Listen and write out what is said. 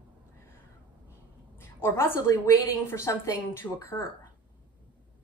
Or possibly waiting for something to occur.